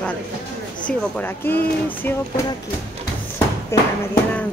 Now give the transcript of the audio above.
Vale, sigo por aquí, sigo por aquí. En la mediana.